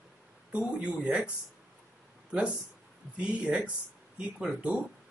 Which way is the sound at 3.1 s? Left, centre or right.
Centre.